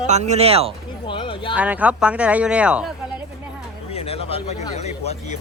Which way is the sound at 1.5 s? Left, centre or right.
Centre.